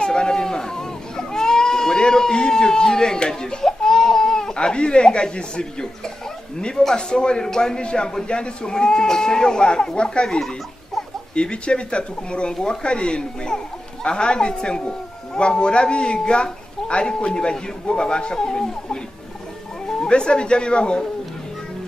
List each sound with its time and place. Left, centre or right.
0.0 s baby cry: centre
6.6 s a man's voice: centre
11.3 s a man's voice: left
20.0 s a man's voice: left